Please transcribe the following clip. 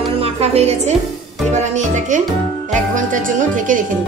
আমার মাখা হয়ে গেছে। এবার আমি এটাকে 1 ঘন্টার জন্য ঢেকে রেখে দেবো।